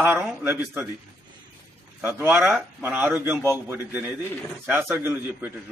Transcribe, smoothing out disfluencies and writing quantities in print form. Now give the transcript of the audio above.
ఆహారం లభిస్తుంది. తద్వారా మన ఆరోగ్యం బాగుపడిద్ది అనేది శాస్త్రజ్ఞులు చెప్పేటటువంటి.